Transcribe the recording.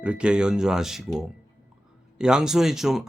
이렇게 연주하시고 양손이 좀